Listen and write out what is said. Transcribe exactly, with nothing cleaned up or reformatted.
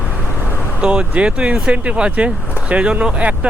তো যেহেতু ইনসেন্টিভ আছে, সেই জন্য একটা।